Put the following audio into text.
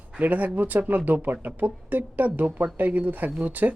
এটা থাকবে হচ্ছে আপনার দোপাট্টা, প্রত্যেকটা দোপাট্টাই কিন্তু থাকবে হচ্ছে।